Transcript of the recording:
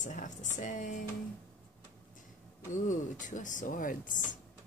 I have to say? Ooh, Two of Swords.